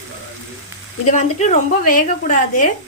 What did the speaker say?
இது வந்துட்டு ரொம்ப வேகக்கூடாது.